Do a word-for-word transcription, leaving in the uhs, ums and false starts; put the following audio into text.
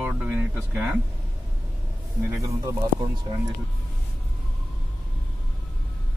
We need to scan. మీ దగ్గర ఉంటుంది bar code scan చేసి.